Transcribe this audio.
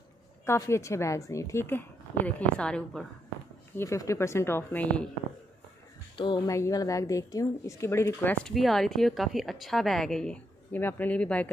काफ़ी अच्छे बैग्स हैं, ठीक है। ये देखें सारे ऊपर, ये 50% ऑफ में ये। तो मैं ये वाला बैग देखती हूँ, इसकी बड़ी रिक्वेस्ट भी आ रही थी और काफ़ी अच्छा बैग है ये। मैं अपने लिए भी बाय।